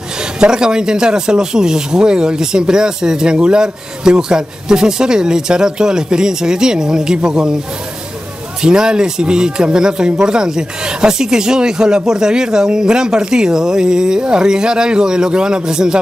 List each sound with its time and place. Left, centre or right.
0.4 s speech: centre
8.6 s speech: centre